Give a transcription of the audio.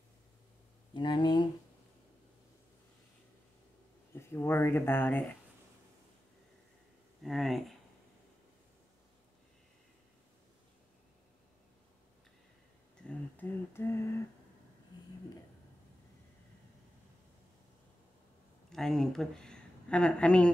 You know what I mean? If you're worried about it. All right. Dun, dun, dun. Here we go. I didn't put, I mean,